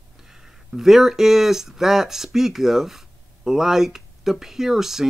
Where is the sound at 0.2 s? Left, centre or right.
Centre.